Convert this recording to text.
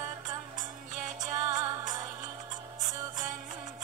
यजामहे सुगन्धिं।